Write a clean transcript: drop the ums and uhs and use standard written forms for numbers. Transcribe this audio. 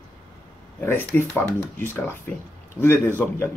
Restez famille jusqu'à la fin. Vous êtes des hommes.